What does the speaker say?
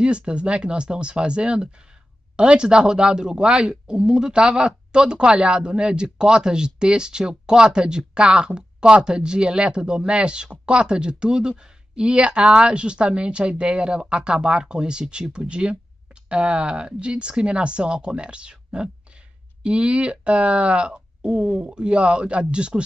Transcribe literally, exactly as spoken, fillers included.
Né, que nós estamos fazendo, antes da rodada do Uruguai, o mundo estava todo coalhado, né, de cotas de têxtil, cota de carro, cota de eletrodoméstico, cota de tudo, e a, justamente a ideia era acabar com esse tipo de, uh, de discriminação ao comércio, né? E, uh, o, e a, a discussão